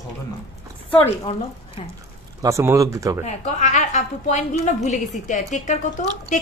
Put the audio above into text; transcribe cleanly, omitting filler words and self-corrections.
হবে না। সরি অর্ণব, হ্যাঁ। ক্লাসে মনোযোগ দিতে হবে। হ্যাঁ, পয়েন্টগুলো না ভুলে গেছি। টেক্কার কত?